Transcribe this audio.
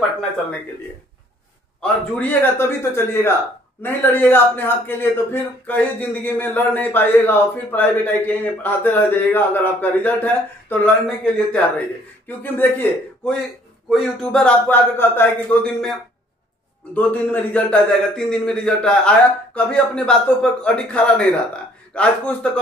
पटना चलने के लिए। और जुड़िएगा तभी तो चलिएगा, नहीं लड़िएगा अपने हक के लिए तो फिर कहीं जिंदगी में लड़ नहीं पाइएगा और फिर प्राइवेट ITI में पढ़ाते रह जाइएगा। अगर आपका रिजल्ट है तो लड़ने के लिए तैयार रहिए, क्योंकि देखिए कोई यूट्यूबर आपको आके कहता है कि 2 दिन में रिजल्ट आ जाएगा, 3 दिन में रिजल्ट आया, कभी अपने बातों पर अडिग खड़ा नहीं रहता। आज कुछ तो।